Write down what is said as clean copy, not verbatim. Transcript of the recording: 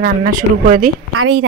রান্না শুরু করে দিই। আর এই